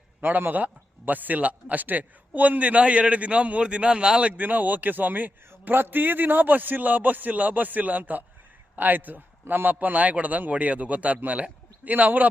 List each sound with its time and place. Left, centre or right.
0.2 s a man's voice: right; by 4.3 s centre
4.3 s a man's voice: right
5.5 s a man's voice: right